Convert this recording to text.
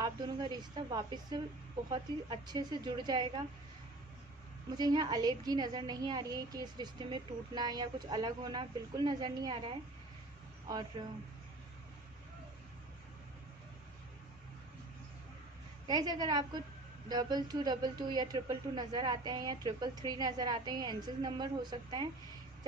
आप दोनों का रिश्ता वापस से बहुत ही अच्छे से जुड़ जाएगा। मुझे यहाँ अलहदगी नज़र नहीं आ रही है कि इस रिश्ते में टूटना या कुछ अलग होना बिल्कुल नज़र नहीं आ रहा है। और गाइस अगर आपको 2222 या 222 नज़र आते हैं या 333 नज़र आते हैं, ये एंजल नंबर हो सकते हैं।